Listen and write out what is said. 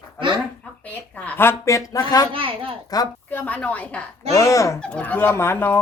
อะไรนะ ผักเป็ดค่ะ ผักเป็ดนะครับ ได้ได้ ครับ เกลือหมาหน่อยค่ะ เออเครือหมาน้อย